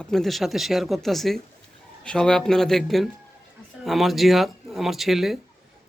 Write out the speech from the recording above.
আপনাদের সাথে শেয়ার করতেছি, সবাই আপনারা দেখবেন। আমার জিহাদ, আমার ছেলে।